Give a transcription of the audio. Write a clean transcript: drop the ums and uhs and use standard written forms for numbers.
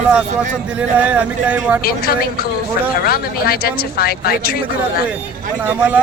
आश्वासन दिलेलं आहे. आम्ही काही वाट बघतोय. Incoming call from थोडं Haramami आम्ही पण identified by Truecaller. वेटिंगमध्ये राहतोय, पण आम्हाला.